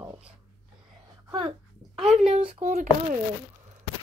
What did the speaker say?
I have no school to go.